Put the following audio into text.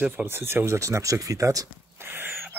Forsycja już zaczyna przekwitać.